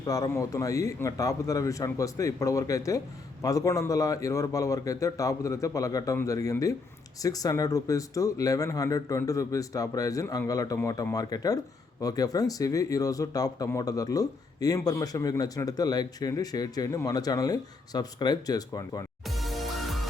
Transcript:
ప్రారంభమవుతున్నాయి. ఇంకా టాప్ ధర విషయానికి వస్తే ఇప్పటివరకు అయితే 1120 రూపాయల వరకు అయితే టాప్ ధర అయితే పలకటం జరిగింది. ₹600 to ₹1120 top price in Angala tomato marketed. Okay friends, ఇవి ఈరోజు టాప్ టమోటా ధరలు. ఈ ఇన్ఫర్మేషన్ మీకు నచ్చినట్టయితే లైక్ చేయండి, షేర్ చేయండి, మన ఛానల్ని సబ్స్క్రైబ్ చేసుకోండి.